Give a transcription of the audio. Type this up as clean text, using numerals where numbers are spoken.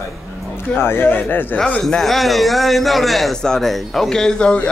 Okay, oh yeah, that's just snap. I ain't know that. I never saw that. Okay, so.